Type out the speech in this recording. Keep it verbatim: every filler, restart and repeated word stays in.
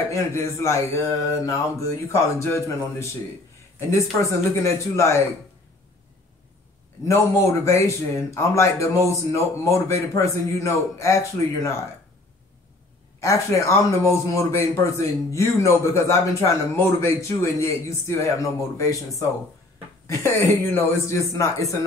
Energy. It's like, uh, no, I'm good. You calling judgment on this shit. And this person looking at you like, no motivation. I'm like the most no motivated person you know. Actually, you're not. Actually, I'm the most motivating person you know, because I've been trying to motivate you and yet you still have no motivation. So, you know, it's just not, it's a